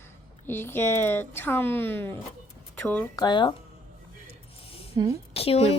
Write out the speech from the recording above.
이게 참 좋을까요? 응? 기운.